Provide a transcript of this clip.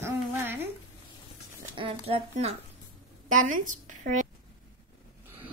Learn Ratna. That means.